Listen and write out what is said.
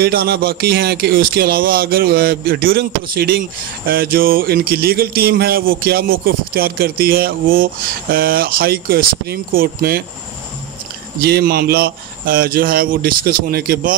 आना बाकी है कि उसके अलावा अगर ड्यूरिंग प्रोसीडिंग जो इनकी लीगल टीम है वो क्या मौक़िफ़ इख्तियार करती है, वो high supreme court में ये मामला जो है वो डिस्कस होने के बाद।